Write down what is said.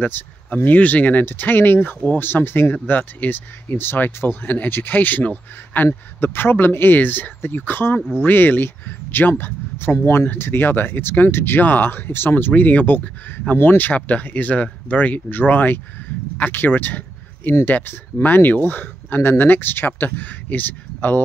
That's amusing and entertaining or something that is insightful and educational. And the problem is that you can't really jump from one to the other. It's going to jar if someone's reading your book and one chapter is a very dry, accurate, in-depth manual, and then the next chapter is a